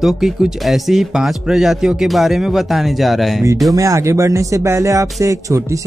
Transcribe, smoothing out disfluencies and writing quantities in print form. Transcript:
की कुछ ऐसी ही 5 प्रजातियों के बारे में बताने जा रहे हैं। वीडियो में आगे बढ़ने से पहले आपसे एक छोटी सी